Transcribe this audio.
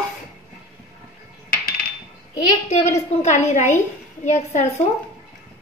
1 table spoon काली राई या सरसों।